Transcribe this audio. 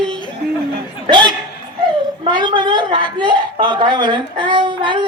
ए! मला म्हणे रागले. हा, काय म्हणे? मला.